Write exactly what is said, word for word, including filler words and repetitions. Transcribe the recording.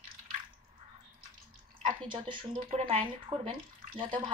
আপনি যত সুন্দর করে ম্যারিনেট করবেন, যত।